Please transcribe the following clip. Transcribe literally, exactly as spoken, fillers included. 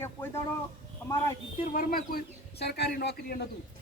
કોઈ દાડો અમારા સિત્તેર વર્ષમાં કોઈ સરકારી નોકરી નહોતું.